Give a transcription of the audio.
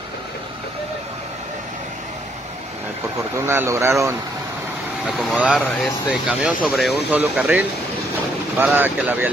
Por fortuna lograron acomodar este camión sobre un solo carril para que la vialidad.